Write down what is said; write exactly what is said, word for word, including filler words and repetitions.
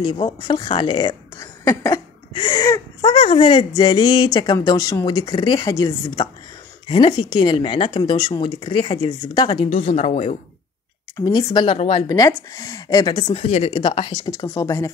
نقلبوا في الخليط. صافي غزالات ديالي، حتى كنبداو نشمو ديك الريحة ديال الزبدة. هنا في كاين المعنى، كنبداو نشمو ديك الريحة ديال الزبدة، غادي ندوزو نرويو. بالنسبة للروا البنات، آه، بعدا سمحوا لي على الإضاءة حيت كنت كنصوبها هنا.